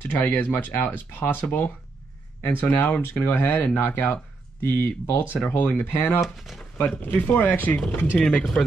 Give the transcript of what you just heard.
to try to get as much out as possible. And so now I'm just going to go ahead and knock out the bolts that are holding the pan up. But before I actually continue to make a further